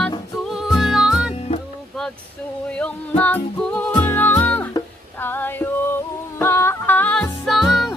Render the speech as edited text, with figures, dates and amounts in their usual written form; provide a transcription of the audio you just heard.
Hatulan ang pagsuyong nagkulang, tayo umaasang.